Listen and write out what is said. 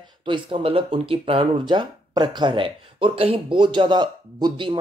तो इसका मतलब उनकी प्राण ऊर्जा प्रखर है। और कहीं बहुत ज्यादा बुद्धिमान।